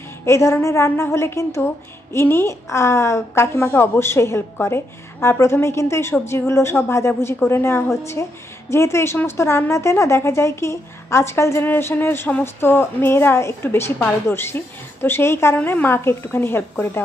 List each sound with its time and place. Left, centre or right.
0.2 s a woman's voice: left